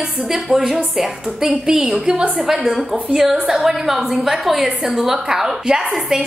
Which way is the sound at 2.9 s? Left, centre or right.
Centre.